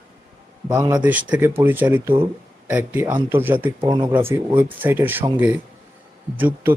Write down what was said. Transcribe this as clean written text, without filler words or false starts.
বাংলাদেশ থেকে পরিচালিত একটি আন্তর্জাতিক পর্নোগ্রাফি ওয়েবসাইটের সঙ্গে যুক্ত।